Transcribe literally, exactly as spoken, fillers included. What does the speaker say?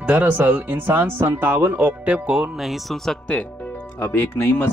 दरअसल इंसान संतावन ऑक्टेव को नहीं सुन सकते। अब एक नई।